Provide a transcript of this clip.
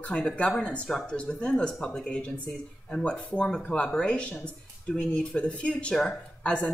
Kind of governance structures within those public agencies and what form of collaborations do we need for the future as a